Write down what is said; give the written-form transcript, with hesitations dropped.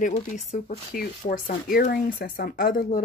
It would be super cute for some earrings and some other little